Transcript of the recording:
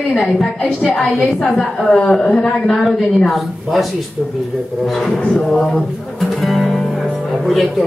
Tak ešte aj jej sa hrá k narodeninám. Basistu by sme prosili. A bude to.